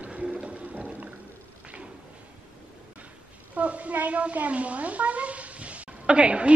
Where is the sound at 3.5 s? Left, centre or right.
Right.